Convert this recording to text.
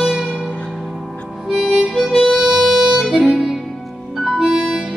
(no speech)